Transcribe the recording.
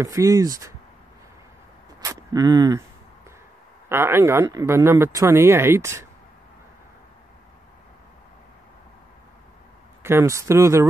Confused. Hang on, but number 28 comes through the